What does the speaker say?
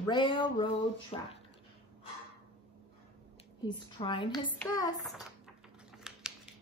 Railroad track. He's trying his best.